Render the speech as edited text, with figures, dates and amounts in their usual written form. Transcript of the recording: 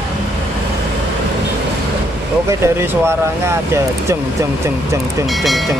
Oke, dari suaranya ada jeng jeng jeng jeng jeng jeng jeng.